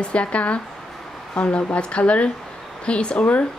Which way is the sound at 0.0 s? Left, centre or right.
Left.